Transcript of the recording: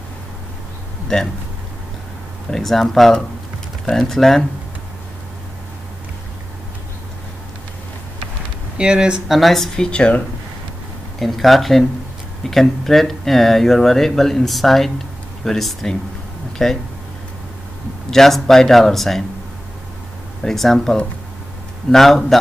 them. For example, println. Here is a nice feature in Kotlin. You can print your variable inside your string, okay, just by dollar sign. For example, now the